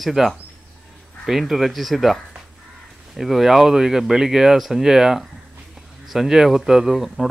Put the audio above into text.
Paint ರಚಿಸಿದ ಇದು ಯಾವುದು ಈಗ ಬೆಳಿಗ್ಗೆಯ ಸಂಜೆಯ ಹೊತ್ತದು.